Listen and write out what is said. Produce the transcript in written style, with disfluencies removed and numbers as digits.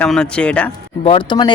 কেমন হচ্ছে এটা। বর্তমানে।